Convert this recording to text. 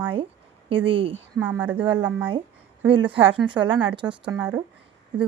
ఇది మా మరిది వాళ్ళ అమ్మాయి. వీళ్ళు ఫ్యాషన్ షోలో నడిచొస్తున్నారు. ఇది.